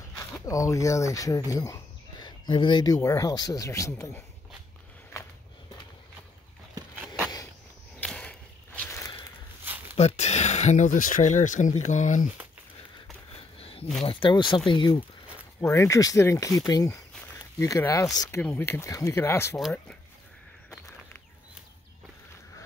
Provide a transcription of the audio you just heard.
Oh yeah, they sure do. Maybe they do warehouses or something. But I know this trailer is going to be gone. You know, if there was something you were interested in keeping, you could ask, and we could ask for it.